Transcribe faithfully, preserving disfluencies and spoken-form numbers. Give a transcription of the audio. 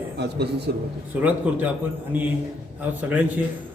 आजपासून सुरुवात. सुरुवात करतो आपण आणि आज सगळ्यांशी.